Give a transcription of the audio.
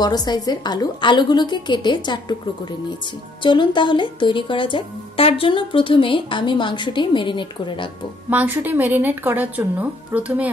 বড় সাইজের আলুগুলোকে কেটে 4 টুকরো করে নিয়েছি। চলুন তাহলে তৈরি করা যাক। তার জন্য প্রথমে আমি মাংসটি মেরিনেট করে রাখবো। মাংসটি মেরিনেট করার জন্য প্রথমে